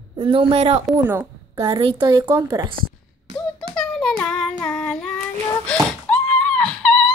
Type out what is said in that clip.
Número 1. Carrito de compras.